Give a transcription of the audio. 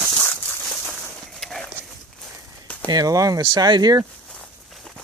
And along the side here,